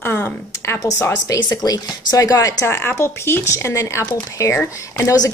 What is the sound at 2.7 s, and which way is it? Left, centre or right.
Speech, left.